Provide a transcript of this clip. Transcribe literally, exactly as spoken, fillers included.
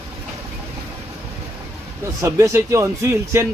તો સભ્ય સચિવ અંશુ ઇલસેન.